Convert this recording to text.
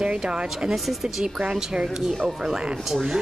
Dodge, and this is the Jeep Grand Cherokee Overland.